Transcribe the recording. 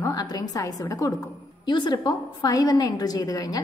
അത്രയും സൈസ് ഇവിടെ കൊടുക്കും. യൂസർ ഇപ്പോൾ 5 എന്ന് എൻ്റർ ചെയ്ത് കഴിഞ്ഞാൽ.